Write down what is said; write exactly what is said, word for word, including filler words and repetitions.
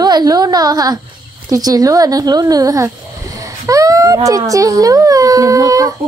Lú lú nó hả? Chị chỉ lú đừng lú nữa hả? À, chị chỉ lú.